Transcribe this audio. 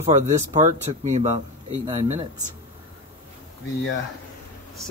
So far, this part took me about 8-9 minutes. The